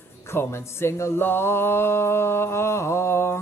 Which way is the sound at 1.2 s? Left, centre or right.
Left.